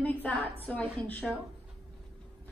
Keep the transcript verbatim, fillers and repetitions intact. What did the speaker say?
Mimic that so I can show.